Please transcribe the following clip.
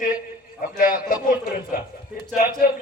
आपल्या तपोवनपर्यंतचा, हे 4-4.